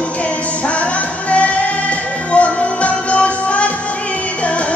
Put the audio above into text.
사랑 내 원망도 샀지다.